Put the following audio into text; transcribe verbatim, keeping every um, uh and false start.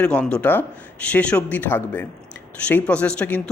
গন্ধটা শেষ অবধি থাকবে। তো সেই প্রসেসটা কিন্তু।